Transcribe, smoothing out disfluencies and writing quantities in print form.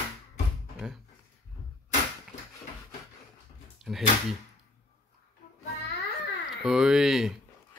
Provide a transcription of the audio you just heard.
Yeah. And heavy. Oi.